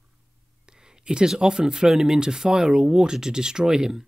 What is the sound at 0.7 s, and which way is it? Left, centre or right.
Speech, centre.